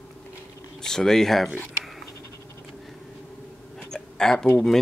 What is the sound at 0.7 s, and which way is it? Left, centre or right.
Speech, centre.